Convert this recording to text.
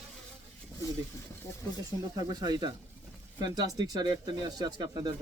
এই যে দেখুন কত সুন্দর থাকবে শাড়িটা, ফ্যান্টাস্টিক শাড়ি একটা নিয়ে আসছি আজকে আপনাদের।